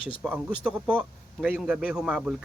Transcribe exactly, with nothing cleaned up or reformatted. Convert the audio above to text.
Po. Ang gusto ko po, ngayong gabi humabol.